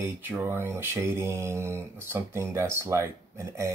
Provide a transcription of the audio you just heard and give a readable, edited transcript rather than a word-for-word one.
Drawing or shading, something that's like an